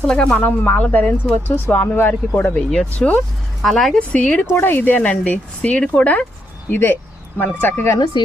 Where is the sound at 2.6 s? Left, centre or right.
Centre.